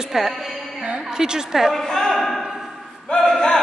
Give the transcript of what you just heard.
Pet. Huh? Teacher's pet. Moby, come! Moby, come!